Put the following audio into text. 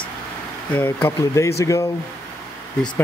A couple of days ago. We spent